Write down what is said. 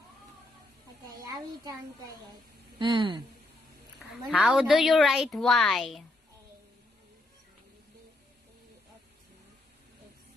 Okay, I will done grade. How do you write Y? A, B, C, D, E, F, G, H.